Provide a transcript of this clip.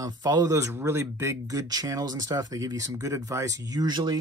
Follow those really big, good channels and stuff. They give you some good advice usually.